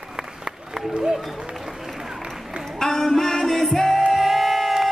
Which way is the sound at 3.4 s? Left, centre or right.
Centre.